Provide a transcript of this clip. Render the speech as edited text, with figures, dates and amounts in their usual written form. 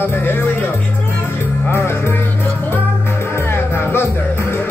Here we go. All right, and thunder.